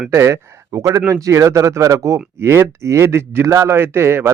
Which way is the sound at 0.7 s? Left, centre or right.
Right.